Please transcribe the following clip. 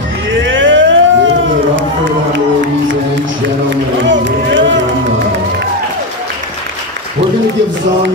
Yeah! Give it up for them, ladies and gentlemen. We're going to give Zong.